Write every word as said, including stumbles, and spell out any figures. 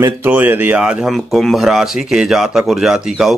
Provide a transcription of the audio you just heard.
मित्रों, यदि आज हम कुंभ राशि के जातक और जातिकाओं।